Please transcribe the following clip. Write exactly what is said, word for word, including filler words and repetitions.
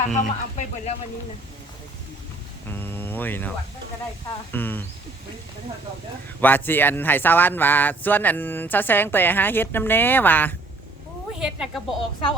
เขามาเอาไปเบิดแล้ววันนี้นะ โอ้ยเนาะ ตรวจก็ได้ค่ะ อืม ว่าสิอันให้สาวันว่าส่วนอันซาแซงไปหาเฮ็ดน้ำแน่ว่า โอ้ยเฮ็ดน่ะก็บ่ออกเสา